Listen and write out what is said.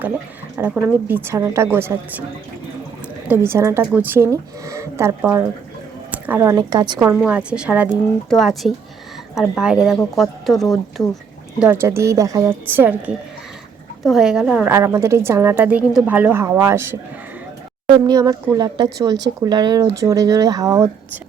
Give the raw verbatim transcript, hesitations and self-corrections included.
আর এখন আমি বিছানাটা গোছাচ্ছি, তো বিছানাটা গুছিয়ে নিই, তারপর আরও অনেক কাজকর্ম আছে, সারাদিন তো আছেই। আর বাইরে দেখো কত রোদ্দুর, দরজা দিয়েই দেখা যাচ্ছে আর কি। তো হয়ে গেল। আর আমাদের এই জানলাটা দিয়ে কিন্তু ভালো হাওয়া আসে। এমনি আমার কুলারটা চলছে, কুলারেরও জোরে জোরে হাওয়া হচ্ছে।